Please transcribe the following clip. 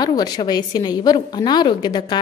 ವರ್ಷ ವಯಸ್ಸಿನ ಇವರು ಅನಾರೋಗ್ಯದ.